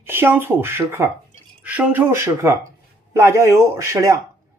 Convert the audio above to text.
香醋10克，生抽10克，辣椒油适量。